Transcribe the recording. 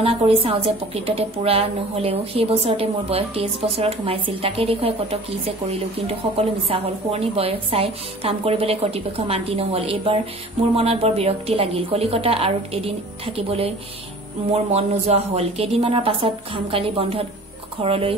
কৰি চাওঁ যে প্ৰকৃততে পূৰা নহ'লেও সেই বছৰতে মোৰ বয়স 23 বছৰত সোমাইছিল। তাকে দেখুৱাই কত কি যে কৰিলো, কিন্তু সকলো মিছা হ'ল। পুৰণি বয়স চাই কাম কৰিবলৈ কৰ্তৃপক্ষ মান্তি নহ'ল। এইবাৰ মোৰ মনত বৰ বিৰক্তি লাগিল। কলিকতা আৰু এদিন থাকিবলৈ মোৰ মন নোযোৱা হ'ল। কেইদিনমানৰ পাছত ঘামকালি বন্ধত ঘৰলৈ।